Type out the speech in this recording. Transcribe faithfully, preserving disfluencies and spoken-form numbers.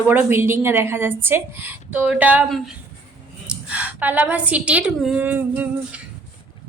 বড় বিল্ডিং দেখা যাচ্ছে। তো এটা পালাভা সিটির।